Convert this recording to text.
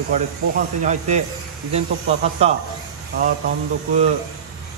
後半戦に入って依然トップは勝田。さあ単独。